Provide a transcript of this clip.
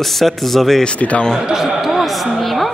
Set za vesti tamo. Zato što to snimam.